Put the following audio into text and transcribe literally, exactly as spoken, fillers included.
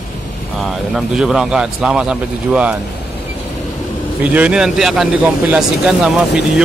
Nah, enam tujuh berangkat. Selamat sampai tujuan. Video ini nanti akan dikompilasikan sama video.